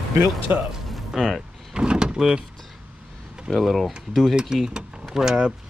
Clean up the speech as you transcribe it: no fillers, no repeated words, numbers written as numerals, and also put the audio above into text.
Built tough. All right, lift, got a little doohickey grab.